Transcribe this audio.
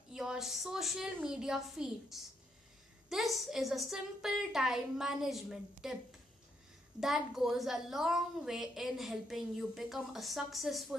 Your social media feeds. This is a simple time management tip that goes a long way in helping you become a successful